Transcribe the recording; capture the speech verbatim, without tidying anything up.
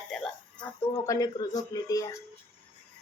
त्याला जातो. हो का, लेकरं झोपले ते या.